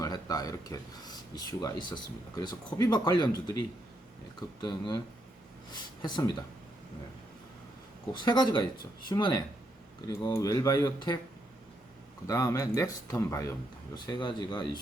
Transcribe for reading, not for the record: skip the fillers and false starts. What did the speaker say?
했다, 이렇게 이슈가 있었습니다. 그래서 코비박 관련주들이 급등을 했습니다. 그 세 가지가 있죠. 휴먼앤, 그리고 웰바이오텍, 그 다음에 넥스턴 바이오입니다. 이 세 가지가.